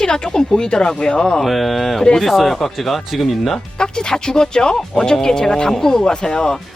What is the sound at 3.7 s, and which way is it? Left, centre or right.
A woman's voice, left.